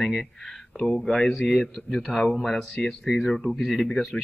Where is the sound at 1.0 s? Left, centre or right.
Centre.